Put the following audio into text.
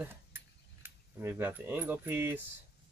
And we've got the angle piece.